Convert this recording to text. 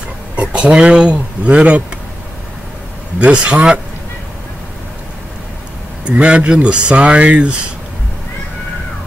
A coil lit up this hot, imagine the size.